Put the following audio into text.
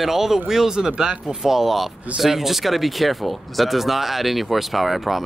And all the wheels in the back will fall off. So you just got to be careful. That does not add any horsepower, I promise.